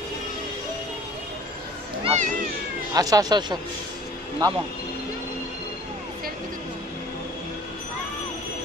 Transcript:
আসো আসো আসো, নামো। সেলফি তুলবো।